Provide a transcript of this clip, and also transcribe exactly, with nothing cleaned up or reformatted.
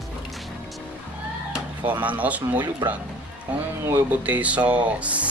Formar nosso molho branco. Como eu botei só